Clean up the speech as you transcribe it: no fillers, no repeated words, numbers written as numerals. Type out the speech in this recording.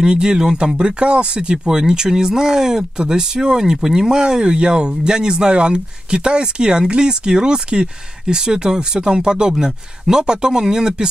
Неделю он там брыкался, типа, ничего не знаю, тогда сё, не понимаю, я не знаю китайский, английский, русский и все это, все тому подобное. Но потом он мне написал.